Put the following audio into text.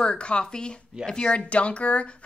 For coffee, Yes. If you're a dunker.